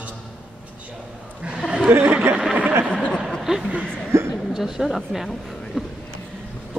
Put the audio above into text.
Just shut up. You can just shut up now.